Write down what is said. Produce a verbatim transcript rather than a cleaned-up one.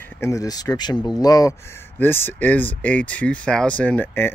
In the description below. This is a two thousand.